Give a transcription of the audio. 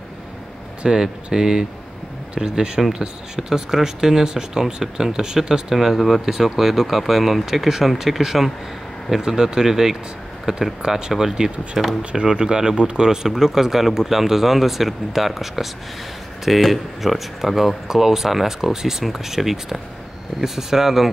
Taip, tai 30 šitas kraštinis, 87 šitas, tai mes dabar tiesiog laiduką paimam, čia kišam, čia kišam ir tada turi veikt, kad ir ką čia valdytų. Čia žodžiu, gali būt kuro siurbliukas, gali būt lambda zondas ir dar kažkas. Tai, žodžiu, pagal klausą mes klausysim, kas čia vyksta. Taigi susiradom.